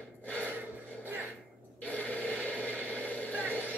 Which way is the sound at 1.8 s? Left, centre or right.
Left.